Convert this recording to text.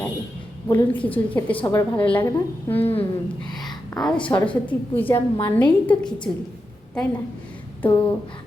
লাগে। বলুন, খিচুড়ি খেতে সবার ভালো লাগে না? আর সরস্বতী পূজা মানেই তো খিচুড়ি, তাই না? তো।